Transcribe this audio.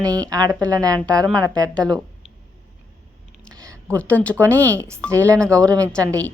ఆడపిల్లని అంటారు మన పెద్దలు. గుర్తుంచుకొని స్త్రీలను గౌరవించండి.